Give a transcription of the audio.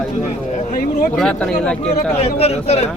ಇದು ಒಂದು ಪುರಾತನ ಇಲಾಖೆ ಅಂತ ಒಂದು ದೇವಸ್ಥಾನ.